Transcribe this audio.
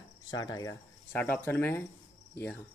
60 आएगा। 60 ऑप्शन में है यहाँ।